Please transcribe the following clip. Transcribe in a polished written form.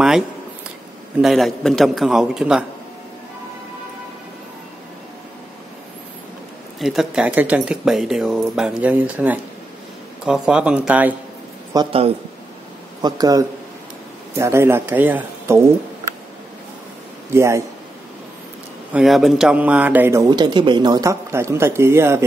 Máy. Bên đây là bên trong căn hộ của chúng ta. Thì tất cả các trang thiết bị đều bàn giao như thế này, có khóa vân tay, khóa từ, khóa cơ, và đây là cái tủ dài. Ngoài ra bên trong đầy đủ trang thiết bị nội thất là chúng ta chỉ việc.